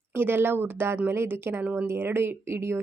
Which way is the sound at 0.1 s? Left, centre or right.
Right.